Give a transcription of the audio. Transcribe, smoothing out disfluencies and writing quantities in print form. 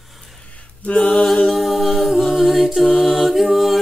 The light of your